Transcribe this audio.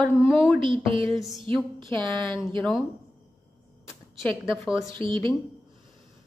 For more details, you can, check the first reading.